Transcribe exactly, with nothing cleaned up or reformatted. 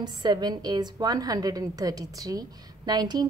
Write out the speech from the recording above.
Seven is one hundred thirty-three, nineteen.